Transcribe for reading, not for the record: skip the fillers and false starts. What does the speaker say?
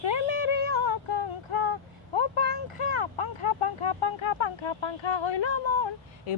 প্রেমের আকাঙ্ক্ষা, ও পাংখা পাংখা পাংখা পাংখা পাংখা পাংখা হইল মন। এই।